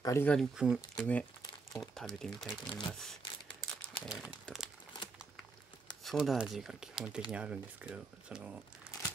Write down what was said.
ガリガリ君梅を食べてみたいと思います。ソーダ味が基本的にあるんですけど、その。